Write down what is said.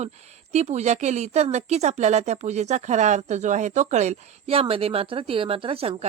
ती पूजा केली तर नक्कीच आपल्याला त्या पूजेचा खरा अर्थ जो आहे तो कळेल, यामध्ये मात्र तीळ मात्र शंका.